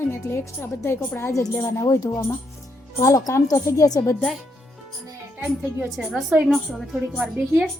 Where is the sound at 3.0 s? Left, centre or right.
Left.